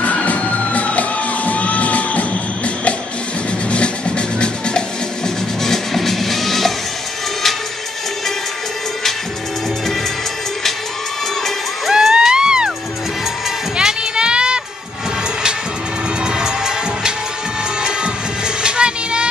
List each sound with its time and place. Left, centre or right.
0.0 s music: left
4.4 s music: left
5.6 s music: centre
11.9 s music: centre
13.7 s music: right
16.3 s music: centre
18.6 s music: right